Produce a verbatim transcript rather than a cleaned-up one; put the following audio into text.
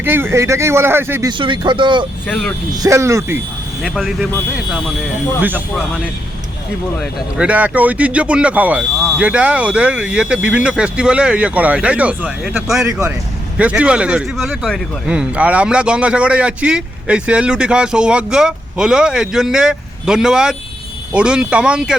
এইটাকেই বলা হয় সেই বিশ্ববিখ্যাত সেল রুটি। সেল রুটি। নেপালিদের মধ্যে এটা মানে এটা পুরো মানে কি বলবো এটা? এটা একটা ঐতিহ্যপূর্ণ খাবার, হ্যাঁ। যেটা ওদের ইয়েতে বিভিন্ন ফেস্টিভ্যালে ইয়ে করা হয়, তাই তো? হয়, এটা তৈরি করে। ফেস্টিভ্যালে তৈরি। ফেস্টিভ্যালে তৈরি করে। হুম, আর আমরা গঙ্গাসাগরে যাচ্ছি, এই সেল রুটি খাওয়ার সৌভাগ্য হলো, এর জন্যে ধন্যবাদ অরুণ তামাংকে।